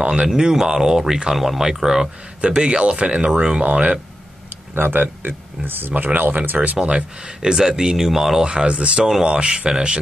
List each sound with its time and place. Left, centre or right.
0.0 s speech: right
0.3 s speech: centre
2.4 s speech: centre
4.7 s speech: right
6.8 s speech: right
8.5 s speech: centre